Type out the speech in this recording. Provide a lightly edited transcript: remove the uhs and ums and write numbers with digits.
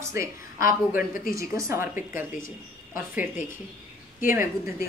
से आप वो गणपति जी को समर्पित कर दीजिए। और फिर देखिए, ये मैं बुद्धदेव।